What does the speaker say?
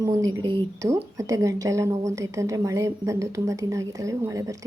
ನೆಗಡಿ ಇತ್ತು ಮತ್ತು ಗಂಟಲೆಲ್ಲ ನೋವು ಅಂತ ಇತ್ತು. ಅಂದರೆ ಮಳೆ ಬಂದು ತುಂಬ ದಿನ ಆಗಿತ್ತಲ್ಲ, ಮಳೆ ಬರ್ತಿತ್ತು.